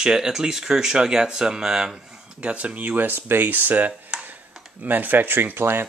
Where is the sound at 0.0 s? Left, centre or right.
Centre.